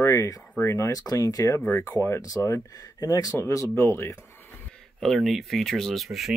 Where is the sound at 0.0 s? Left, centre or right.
Left.